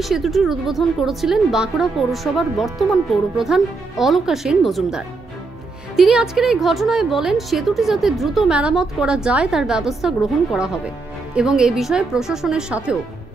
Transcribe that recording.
সেতুটির উদ্বোধন করেছিলেন বাঁকুড়া পৌরসভার বর্তমান পৌরপ্রধান অলকা সেন মজুমদার। তিনি আজকের এই ঘটনায় বলেন, সেতুটি যাতে দ্রুত মেরামত করা যায় তার ব্যবস্থা গ্রহণ করা হবে এবং এ বিষয়ে প্রশাসনের সাথেও।